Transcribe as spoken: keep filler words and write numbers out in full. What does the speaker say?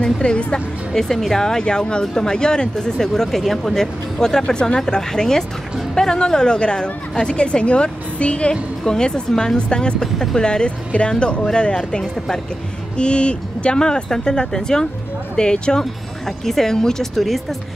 Entrevista, eh, se miraba ya un adulto mayor, entonces seguro querían poner otra persona a trabajar en esto, pero no lo lograron. Así que el señor sigue con esas manos tan espectaculares creando obra de arte en este parque y llama bastante la atención. De hecho, aquí se ven muchos turistas.